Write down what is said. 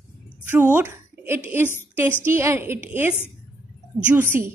fruit. It is tasty and it is juicy.